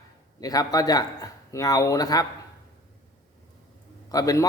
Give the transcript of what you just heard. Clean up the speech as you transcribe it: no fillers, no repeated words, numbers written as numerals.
นี่ครับก็จะเงานะครับ ก็เป็นหม้อ